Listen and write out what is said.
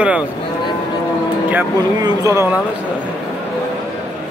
Ko'ramiz. Gap bo'lishi umumiy uzoqdan olamiz.